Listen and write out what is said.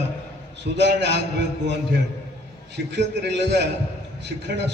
ಸುಧಾರಣೆ ಆಗಬೇಕು ಅಂಥೇಳಿ. ಶಿಕ್ಷಕರಿಲ್ಲದ ಶಿಕ್ಷಣ.